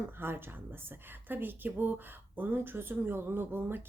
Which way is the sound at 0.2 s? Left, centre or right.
Right.